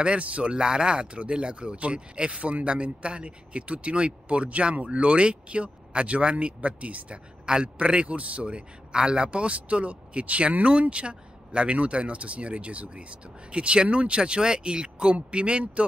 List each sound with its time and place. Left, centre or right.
0.0 s speech: right